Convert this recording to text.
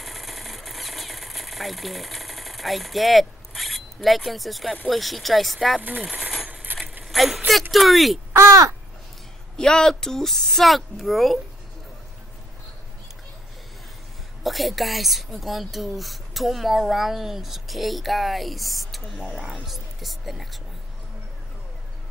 I did. I did. Like and subscribe. Wait, she tried stab me. I victory! Ah! Y'all two suck, bro. Okay, guys, we're gonna do two more rounds. Okay, guys, two more rounds. This is the next one.